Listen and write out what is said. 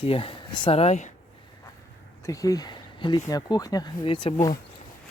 Є сарай, такий, літня кухня, здається, була.